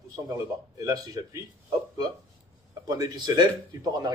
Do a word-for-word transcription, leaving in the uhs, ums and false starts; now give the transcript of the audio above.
Poussant vers le bas. Et là, si j'appuie, hop, toi, la pointe des pieds se lève, tu pars en arrière.